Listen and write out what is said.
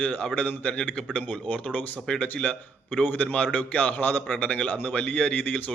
അവിടെ നിന്ന് തെരഞ്ഞെടുക്കപ്പെടുമ്പോൾ ഓർത്തഡോക്സ് സഭയുടെ ചില പുരോഹിതന്മാരുടെയൊക്കെ ആഹ്ലാദ പ്രകടനങ്ങൾ അന്ന് വലിയ രീതിയിൽ.